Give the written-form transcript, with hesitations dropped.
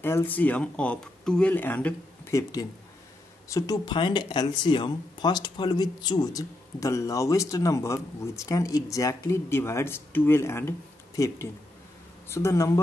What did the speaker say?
LCM of 12 and 15. So to find LCM, first of all we choose the lowest number which can exactly divide 12 and 15. So the